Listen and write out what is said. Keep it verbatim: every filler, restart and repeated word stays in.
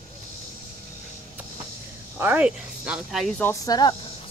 Alright, now the patio's all set up.